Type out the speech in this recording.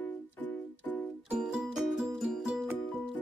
(no speech)